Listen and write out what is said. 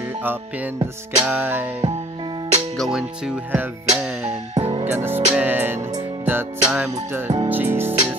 Up in the sky, going to heaven, gonna spend the time with the Jesus.